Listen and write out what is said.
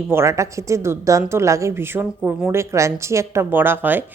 বড়াটা খেতে দুর্দান্ত লাগে, ভীষণ কুড়মুড়ে ক্রাঞ্চি একটা বড়া হয়।